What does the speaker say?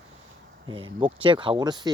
목재 가구로.